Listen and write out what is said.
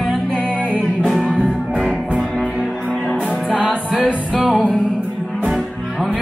Day. I say stone.